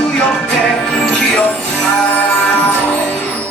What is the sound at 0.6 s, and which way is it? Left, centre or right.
Music, centre.